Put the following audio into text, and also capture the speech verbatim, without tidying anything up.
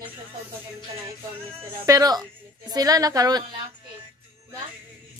Pero sila na karon. Ba?